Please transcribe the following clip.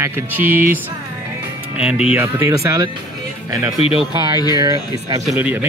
Mac and cheese and the potato salad and the Frito pie here is absolutely amazing.